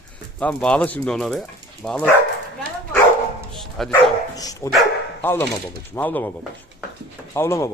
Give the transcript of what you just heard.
Tamam, bağla şimdi onu oraya. Bağla. Şşt, hadi tamam. Şşt, o değil. Havlama babacığım, havlama babacığım. Havlama.